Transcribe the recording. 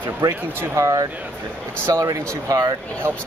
If you're braking too hard, if you're accelerating too hard, it helps